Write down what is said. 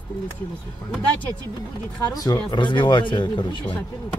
Силу. Удача тебе будет хорошая. Все, развела тебя, короче, Вань.